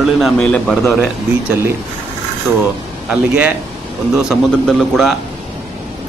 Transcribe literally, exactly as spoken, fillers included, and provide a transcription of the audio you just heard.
ಮರಳಿನ ಮೇಲೆ ಬರೆದವ್ರೆ ಬೀಚಲ್ಲಿ. ಸೊ ಅಲ್ಲಿಗೆ ಒಂದು ಸಮುದ್ರದಲ್ಲೂ ಕೂಡ.